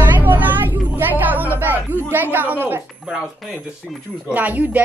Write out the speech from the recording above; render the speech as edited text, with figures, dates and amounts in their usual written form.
I ain't gonna lie, you dead got on the bed. You dead got on the bed. But I was playing just to see what you was going to do. Nah, you dead.